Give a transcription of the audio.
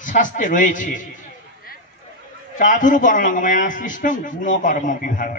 শাস্ত্রে রয়েছে চাতুর্বর্ণময়া সৃষ্টং গুণকর্ম বিভাগ।